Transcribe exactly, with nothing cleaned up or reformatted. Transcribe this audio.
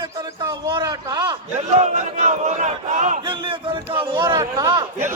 ತನಕ ಹೋರಾಟ? ಎಲ್ಲಿಯ ತನಕ ಹೋರಾಟ?